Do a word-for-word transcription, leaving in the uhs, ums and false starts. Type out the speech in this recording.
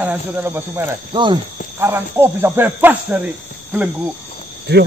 Hancurnya Lembah Sumere. Betul. Sekarang kau bisa bebas dari belenggu.